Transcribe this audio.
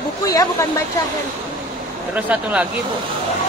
Buku ya, bukan baca handphone. Terus satu lagi, Bu.